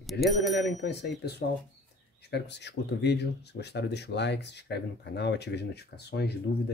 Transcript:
Beleza, galera? Então é isso aí, pessoal. Espero que vocês curtam o vídeo. Se gostaram, deixa o like, se inscreve no canal, ative as notificações, dúvidas.